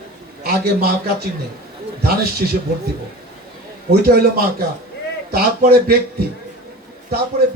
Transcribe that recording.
আগে মার্কা চিহ্নে ধানের শীষে ভোট দিব, ওইটা হলো মার্কা, তারপরে ব্যক্তি, তারপরে।